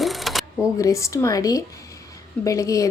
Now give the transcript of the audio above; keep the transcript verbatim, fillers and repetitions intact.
ಹೋಗಿ ರೆಸ್ಟ್ ಮಾಡಿ ಬೆಳಗ್ಗೆ.